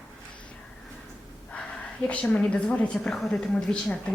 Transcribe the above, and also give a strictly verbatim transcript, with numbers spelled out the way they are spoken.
Якщо мені дозволять, я приходитиму двічі на тиждень.